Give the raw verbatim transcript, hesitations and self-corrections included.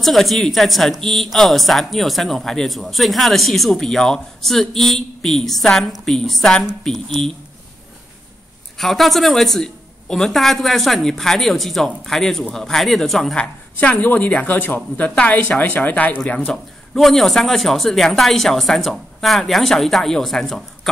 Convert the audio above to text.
这个几率再乘一二三，因为有三种排列组合，所以你看它的系数比哦，是一比三比三比一。好，到这边为止，我们大家都在算你排列有几种排列组合、排列的状态。像如果你两颗球，你的大 A 小 a 小 a 大 A 有两种；如果你有三颗球，是两大一小有三种，那两小一大也有三种。搞。